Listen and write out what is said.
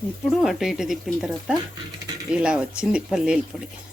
ఇప్పుడు అటు ఇటు తిప్పిన తర్వాత ఇలా వచ్చింది పల్లీల పొడి.